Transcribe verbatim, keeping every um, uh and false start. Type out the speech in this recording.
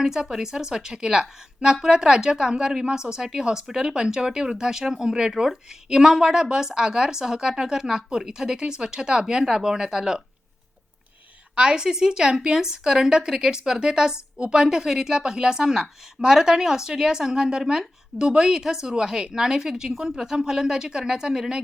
चा परिसर स्वच्छ केला. नागपुरात राज्य कामगार विमा सोसायटी हॉस्पिटल, पंचवटी वृद्धाश्रम, उमरेड रोड, इमामवाडा बस आगार, सहकारनगर, नागपूर इथं देखील स्वच्छता अभियान राबवण्यात आलं. I C C champions करंडक cricket स्पर्धेत आज उपांत्य फेरीतला पहिला सामना भारत आणि ऑस्ट्रेलिया संघांदरम्यान दुबई इथं सुरू आहे. नाणेफेक जिंकून प्रथम फलंदाजी करण्याचा निर्णय.